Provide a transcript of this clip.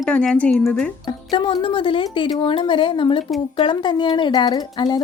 കേട്ടോ ഞാൻ ചെയ്യുന്നത്. അത്തം 1 മുതൽ തിരുവോണം വരെ നമ്മൾ പൂക്കളം തന്നെയാണ് ഇടാറ്. അല്ലാതെ